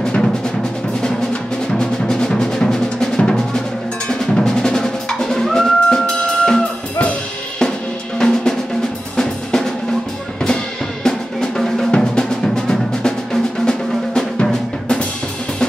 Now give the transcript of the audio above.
(no speech)